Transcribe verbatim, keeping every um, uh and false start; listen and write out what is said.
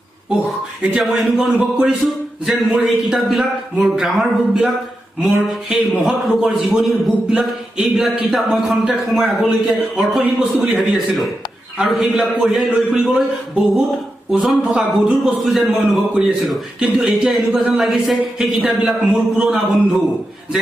অহ, এতিয়া মই এনেকুৱা অনুভৱ কৰিছো যেন মোৰ এই কিতাপবিলাক, মোৰ গ্ৰামাৰ বুকবিলাক, মোৰ সেই মহৎ লোকৰ জীৱনীৰ বুকবিলাক, এইবিলাক কিতাপ মই খন্তেক সময় আগলৈকে অৰ্থহীন বস্তু বুলি ভাবি আছিলো আৰু সেইবিলাক কঢ়িয়াই লৈ ফুৰিবলৈ বহুত ওজন থকা গধুৰ বস্তু যেন মই অনুভৱ কৰি আছিলো। কিন্তু এতিয়া এনেকুৱা যেন লাগিছে সেই কিতাপবিলাক মোৰ পুৰণা বন্ধু।